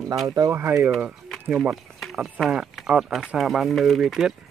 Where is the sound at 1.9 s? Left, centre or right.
Centre.